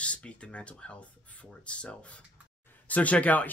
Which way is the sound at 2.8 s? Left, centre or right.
Left.